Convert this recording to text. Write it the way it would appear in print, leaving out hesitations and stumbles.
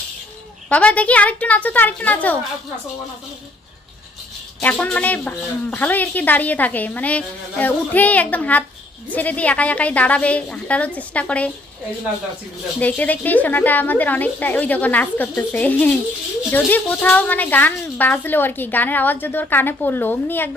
বাবা দেখি আরেকটু নাচো তো, আরেকটু নাচো। এখন মানে ভালোই আর কি দাঁড়িয়ে থাকে, মানে উঠেই একদম হাত ছেড়ে দিয়ে একাই একাই দাঁড়াবে, হাঁটারও চেষ্টা করে। দেখতে দেখতেই সোনাটা আমাদের অনেকটা ওই দেখো নাচ করতেছে। যদি কোথাও মানে গান বাজলো আর কি, গানের আওয়াজ যদি ওর কানে পড়লো, অমনি একদম।